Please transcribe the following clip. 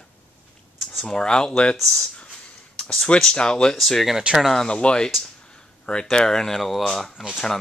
Some more outlets. A switched outlet, so you're going to turn on the light right there, and it'll turn on.